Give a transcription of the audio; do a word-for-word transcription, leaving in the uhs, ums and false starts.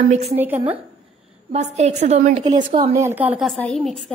Mix नहीं करना, बस एक से दो मिनट के लिए इसको हमने हल्का हल्का सा ही मिक्स कर।